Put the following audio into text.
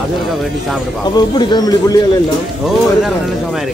அது இருக்கா வேண்டி சாப்பிடுப்பா. அப்போ எப்படி ஃபேமிலி பிள்ளைகள் எல்லாம்? ஓ, எல்லாரும் நல்ல சுகமாக இருக்கு.